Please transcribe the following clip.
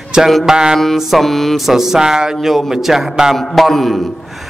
ចឹងបានសុំសរសើរញោមម្ចាស់ដើមបុណ្យ។